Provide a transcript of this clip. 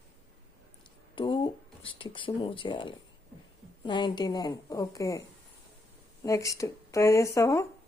Two sticks move చేయాలి. 99. Okay, next try చేస్తావా?